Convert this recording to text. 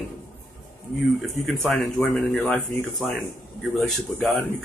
If you can find enjoyment in your life and you can find your relationship with God and you